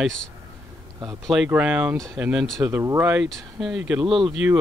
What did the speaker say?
Nice playground, and then to the right, you get a little view